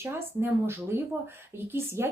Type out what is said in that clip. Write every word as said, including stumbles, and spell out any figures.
Час неможливо якісь.